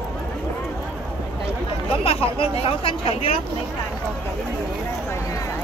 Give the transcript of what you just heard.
咁咪學個手伸長啲咯。你間個幾秒咧就唔使。